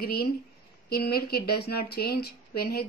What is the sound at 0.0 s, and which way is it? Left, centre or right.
Speech, left.